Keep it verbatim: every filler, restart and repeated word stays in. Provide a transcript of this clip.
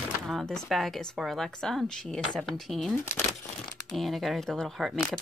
Uh, this bag is for Alexa, and she is seventeen. And I got her the little heart makeup.